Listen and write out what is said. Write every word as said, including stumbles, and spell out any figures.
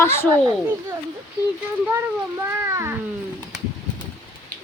আসো। পিছন ধরবো মা। হুম।